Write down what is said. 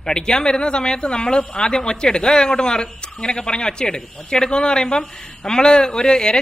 കടിക്കാൻ വരുന്ന സമയത്ത് നമ്മൾ ആദ്യം ഒച്ചയെടുക്കുക, അങ്ങോട്ട് മാറും ഇങ്ങനെയൊക്കെ പറഞ്ഞ് ഒച്ചയെടുക്കും. ഒച്ചയെടുക്കുമെന്ന് പറയുമ്പം നമ്മൾ ഒരു ഇര